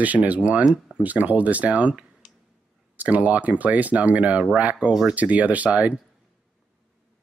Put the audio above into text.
Position is 1. I'm just going to hold this down. It's going to lock in place. Now I'm going to rack over to the other side.